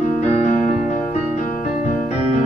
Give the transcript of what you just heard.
(no speech)